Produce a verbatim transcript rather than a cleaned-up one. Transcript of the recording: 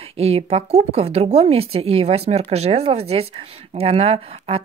И покупка в другом месте, и восьмерка жезлов здесь, она о